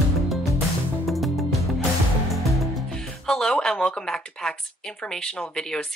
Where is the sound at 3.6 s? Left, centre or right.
Centre.